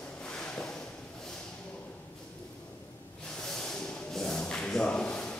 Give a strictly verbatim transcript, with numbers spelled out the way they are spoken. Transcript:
Bravo, esatto.